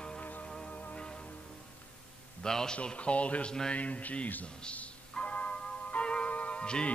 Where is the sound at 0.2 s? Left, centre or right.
Left.